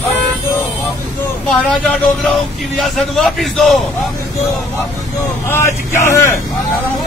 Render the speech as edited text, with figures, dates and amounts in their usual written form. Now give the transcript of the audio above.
महाराजा डोगराओं की रियासत वापस दो। आज क्या है?